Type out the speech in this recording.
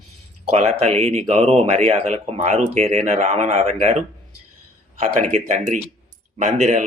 కొలత లేని గౌరవ మర్యాదలకు మారు పేరైన రామనాథం గారు అతనికి తండ్రి. మందిరంలో.